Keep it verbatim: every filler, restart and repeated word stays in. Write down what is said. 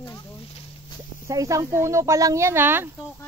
Sa isang puno pa lang yan, ha.